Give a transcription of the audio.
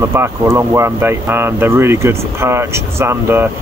The back or a long worm bait, and they're really good for perch, zander,